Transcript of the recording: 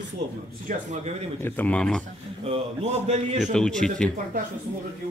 Сейчас мы говорим. Это мама. Ну а в дальнейшем Это учитель. Этот репортаж вы сможете.